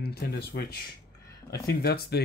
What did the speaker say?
Nintendo Switch. I think that's the